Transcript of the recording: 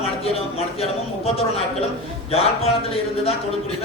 மணித்தியாலமும் 31 நாட்களும் யாழ்ப்பாணத்தில் இருந்து தான் தொழில் புரிகிற.